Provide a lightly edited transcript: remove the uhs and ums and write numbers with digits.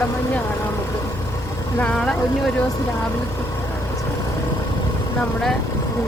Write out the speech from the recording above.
മഞ്ഞ് കാണാം നമുക്ക്. നാളെ ഇനി ഒരു ദിവസം രാവിലെ നമ്മുടെ.